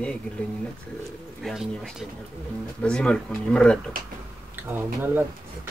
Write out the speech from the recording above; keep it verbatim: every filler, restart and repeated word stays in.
ግለኝነት ያን ይመስለኛል። ግለኝነት በዚህ መልኩ ነው የምረዳው። አዎ፣ ምናልባት።